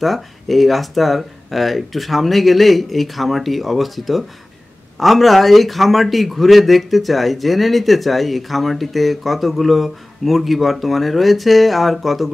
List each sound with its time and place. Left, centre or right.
0.0 s a man's voice: centre